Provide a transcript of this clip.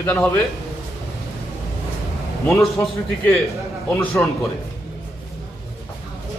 হবে মনুসংস্কৃতিকে অনুসরণ করে।